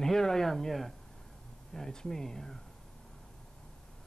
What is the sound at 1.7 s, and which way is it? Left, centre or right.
Speech, centre.